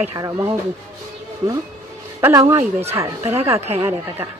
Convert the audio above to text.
ထားတော့မဟုတ်ဘူးနော်။ပလောင်ကကြီးပဲချတာဗရက်ကခံရတဲ့ဘက်က။